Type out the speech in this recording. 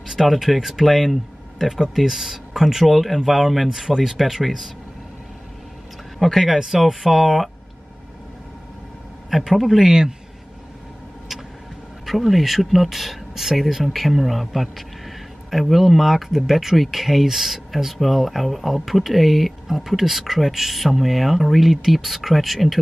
Started to explain they've got these controlled environments for these batteries. Okay guys, so far I probably should not say this on camera, but I will mark the battery case as well. I'll put a scratch somewhere, a really deep scratch into